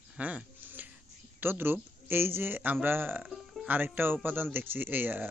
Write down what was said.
হ্যাঁ, তদ্রূপ এই যে আমরা আরেকটা উপাদান দেখছি, এই।